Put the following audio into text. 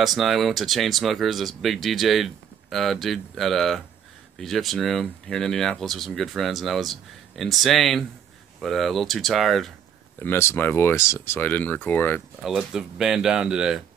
Last night we went to Chainsmokers, this big DJ dude at the Egyptian Room here in Indianapolis with some good friends, and that was insane, but a little too tired. It messed with my voice, so I didn't record. I let the band down today.